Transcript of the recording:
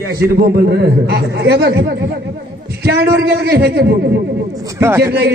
अशी बोंबल रे. हे बघ, स्टँडवर गेलं की ह्याचे फोटो पिक्चरला.